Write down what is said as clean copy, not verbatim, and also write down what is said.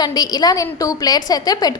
అండి, ఇలా నేను 2 ప్లేట్స్ అయితే.